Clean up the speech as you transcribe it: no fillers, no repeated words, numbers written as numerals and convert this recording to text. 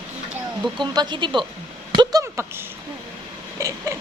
বুকুম পাখি দিব, বুকুম পাখি।